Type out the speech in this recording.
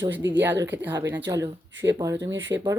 দিদি আদর খেতে হবে না, চলো শুয়ে পড়ো, তুমিও শুয়ে পড়ো।